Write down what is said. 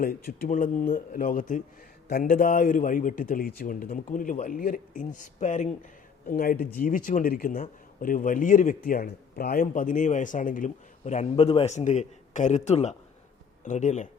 ചുറ്റുമുള്ള നിന്ന് ലോകത്ത് തന്റെതായ ഒരു വഴി വെട്ടി തെളിയിച്ചുകൊണ്ട് നമുക്ക് മുന്നിൽ വലിയൊരു ഇൻസ്പയറിങ് ആയിട്ട് ജീവിച്ചു കൊണ്ടിരിക്കുന്ന ഒരു വലിയൊരു വ്യക്തിയാണ്. പ്രായം 17 വയസ്സാണെങ്കിലും ഒരു 50 വയസ്സിന്റെ കരുത്തുള്ള, റെഡിയല്ലേ?